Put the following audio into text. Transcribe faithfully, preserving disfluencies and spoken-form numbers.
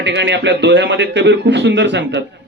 ठिकाणी आपल्या दोह्यामध्ये कबीर खूप सुंदर सांगतात.